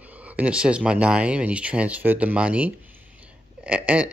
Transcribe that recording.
And it says my name, and he's transferred the money. And